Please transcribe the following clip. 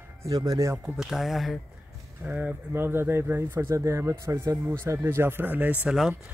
जो मैंने आपको बताया है। इमामज़ादा इब्राहिम फ़र्ज़ंद अहमद फ़र्ज़ंद मूसा इब्न जाफ़र अलैहिस्सलाम।